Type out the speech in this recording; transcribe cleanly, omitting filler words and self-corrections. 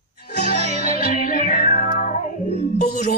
Olur.